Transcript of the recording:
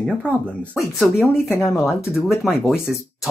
Your problems. Wait, so the only thing I'm allowed to do with my voice is